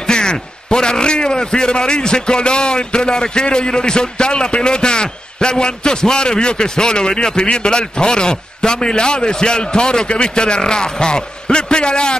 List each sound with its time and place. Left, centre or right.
0.0 s a man's voice: left